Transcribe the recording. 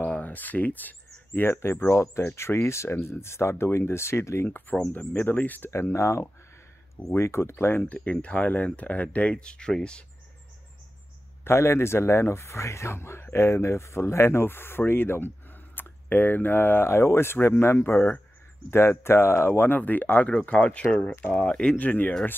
seeds. Yet they brought the trees and start doing the seedling from the Middle East, and now we could plant in Thailand date trees. Thailand is a land of freedom and a land of freedom. And I always remember that one of the agriculture engineers.